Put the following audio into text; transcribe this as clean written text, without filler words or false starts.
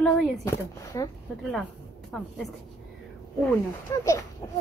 Lado, Yancito. ¿Ah? Otro lado. Vamos, este. Uno. Ok.